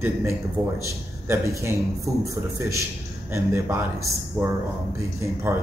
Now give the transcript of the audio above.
Didn't make the voyage, that became food for the fish, and their bodies were became part of